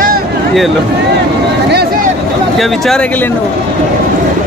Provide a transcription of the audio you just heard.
ये लो, क्या विचार है कि लेने?